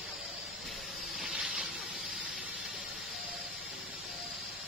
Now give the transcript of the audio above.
(no speech)